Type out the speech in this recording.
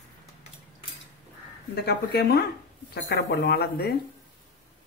இந்த கப்புக்கேமும் சர்க்கரை போடலாம் அளந்து.